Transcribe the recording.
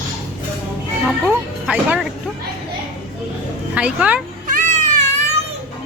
আপু, হাই কর একটু, হাই কর।